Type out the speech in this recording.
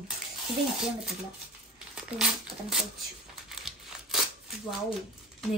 ഇത് എനിക്ക് ചെയ്യാൻ പറ്റില്ല. പിന്നെ ഇപ്പം തന്നെ പൊളിച്ചു. വൗ.